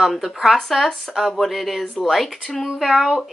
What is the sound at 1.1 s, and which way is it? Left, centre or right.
Speech, centre.